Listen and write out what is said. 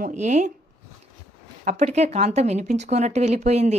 ఏ? అప్పటికే కాంతం వినిపించుకోనట్టు వెళ్ళిపోయింది.